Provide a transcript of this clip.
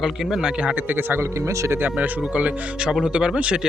কিনবেন নাকি হাটের থেকে ছাগল কিনবেন, সেটা দিয়ে আপনারা শুরু করলে সফল হতে পারবেন, সেটি।